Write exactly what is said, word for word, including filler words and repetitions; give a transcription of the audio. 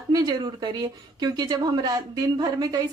में जरूर करिए, क्योंकि जब हम रात दिन भर में कई।